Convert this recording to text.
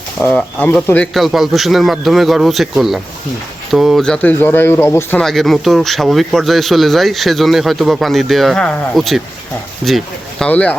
আমরা তো রেকটাল পালপেশনের মাধ্যমে গর্ভ চেক করলাম, তো যাতে জরায়ুর অবস্থান আগের মতো স্বাভাবিক পর্যায়ে চলে যায় সেজন্য হয়তো বা পানি দেওয়া উচিত। জি, তাহলে।